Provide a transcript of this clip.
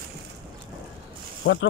Cuatro.